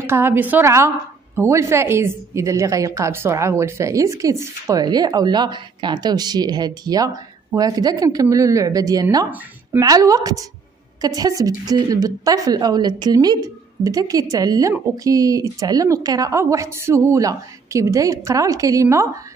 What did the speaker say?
يلقاها بسرعة هو الفائز. إذا اللي غيلقاها بسرعة هو الفائز، كيتصفقوا عليه أو لا كنعطيوه شي هديه، وهكذا كنكملوا اللعبة ديالنا. مع الوقت كتحس بالطفل أو التلميذ بدا كيتعلم وكيتعلم القراءة بواحد السهولة، كيبدا يقرا الكلمة.